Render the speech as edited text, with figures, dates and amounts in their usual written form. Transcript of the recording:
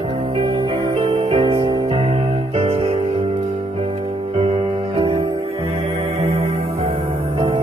(no speech)